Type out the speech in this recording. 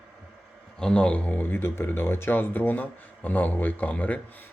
Аналогового відеопередавача з дрона, аналогової камери.